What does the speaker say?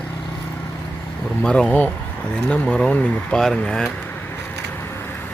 ஒரு மரம், அது என்ன மரம்னு நீங்கள் பாருங்கள்.